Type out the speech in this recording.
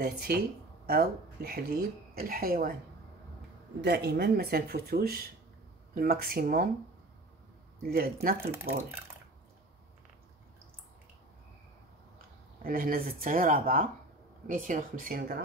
النباتي او الحليب الحيواني. دائما ما تنفوتوش ال maximum اللي عندنا في ال bol. أنا هنا زدت غير 4 250 غرام.